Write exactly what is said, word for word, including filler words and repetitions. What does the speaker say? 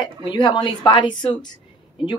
When you have on these bodysuits and you